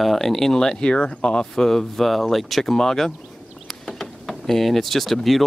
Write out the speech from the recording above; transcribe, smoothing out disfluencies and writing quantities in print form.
An inlet here off of Lake Chickamauga, and it's just a